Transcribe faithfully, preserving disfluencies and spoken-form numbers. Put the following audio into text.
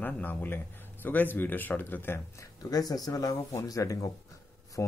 ना भूलें। So guys video start करते हैं। तो गाइस सबसे पहले आपको फ़ोन की सेटिंग को फोन।